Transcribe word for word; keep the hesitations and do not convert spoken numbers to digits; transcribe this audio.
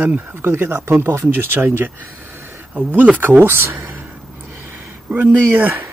Um, I've got to get that pump off and just change it. I will, of course, run the uh,